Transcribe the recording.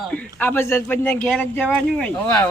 આપણે સરપંચ ના ઘેર જ જવાનું હોય. હોવે.